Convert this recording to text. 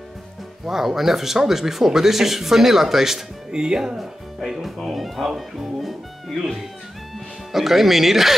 Wow, I never saw this before, but this is vanilla taste. Yeah, I don't know how to use it. Okay, me neither.